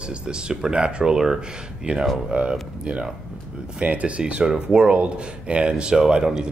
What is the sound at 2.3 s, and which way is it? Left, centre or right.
Speech, right.